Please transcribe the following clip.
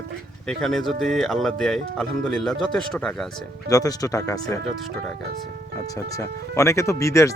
এখানে যদি আল্লাহ দেয়, আলহামদুলিল্লাহ যথেষ্ট টাকা আছে। যথেষ্ট টাকা আছে। হ্যাঁ, যথেষ্ট টাকা আছে। আচ্ছা আচ্ছা, অনেকে তো বিদেশ।